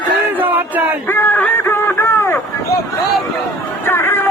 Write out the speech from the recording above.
জবাব চাই।